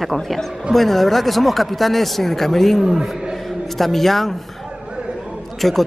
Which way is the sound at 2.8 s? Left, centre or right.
Centre.